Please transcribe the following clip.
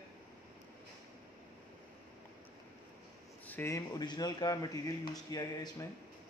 Same original का material use किया गया इसमें।